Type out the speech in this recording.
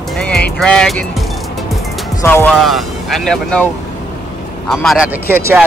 They ain't dragging. So I never know. I might have to catch out.